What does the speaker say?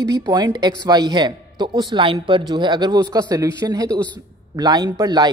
भी point x Y है तो उस लाइन पर जो है अगर वो उसका सोल्यूशन है तो उस लाइन पर लाई।